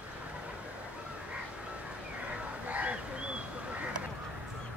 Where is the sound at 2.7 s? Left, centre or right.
Right.